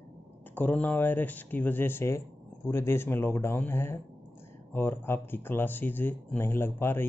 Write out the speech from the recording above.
Corona virus की वजह से पूरे देश में लॉकडाउन है और आपकी क्लासेज नहीं लग पा रही।